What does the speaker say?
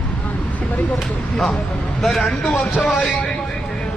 2 വർഷമായി.